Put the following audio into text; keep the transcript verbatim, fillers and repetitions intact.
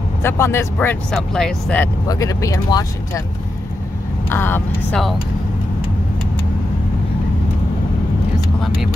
It's up on this bridge someplace that we're gonna be in Washington. Um, so here's Columbia.